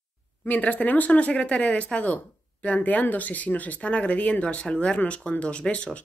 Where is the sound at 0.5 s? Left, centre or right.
Left.